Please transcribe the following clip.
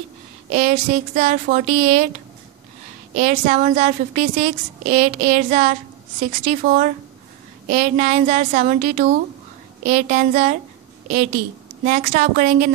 8 6 are 48, 8 7 are 56, 8 8 are 64, 8 9 are 72, 8 10 are 80। Next आप करेंगे।